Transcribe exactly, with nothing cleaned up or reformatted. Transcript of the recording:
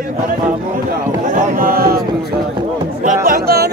Babban.